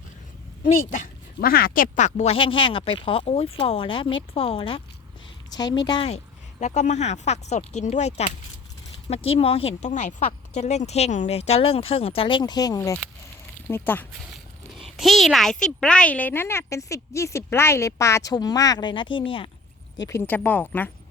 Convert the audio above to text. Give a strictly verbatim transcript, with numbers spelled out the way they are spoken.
นี่จ้ะมาหาเก็บฝักบัวแห้งๆเอาไปเพาะโอ้ยฟอแล้วเม็ดฟอแล้ว ใช้ไม่ได้ แล้วก็มาหาฝักสดกินด้วยจ้ะ เมื่อกี้มองเห็นตรงไหนฝักจะเล่งเท่งเลย จะเล่งเท่งจะเล่งเท่งเลย นี่จ้ะ ที่หลายสิบไร่เลยนะเนี่ยเป็นสิบยี่สิบไร่เลยปลาชุมมากเลยนะที่เนี่ยยายพินจะบอกนะ